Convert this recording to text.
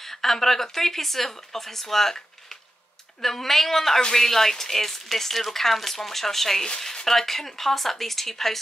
But I got three pieces of his work. The main one that I really liked is this little canvas one, which I'll show you, but I couldn't pass up these two postcards.